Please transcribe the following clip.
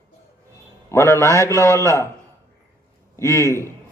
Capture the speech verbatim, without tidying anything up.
మన నాయకుల వల్ల ఈ.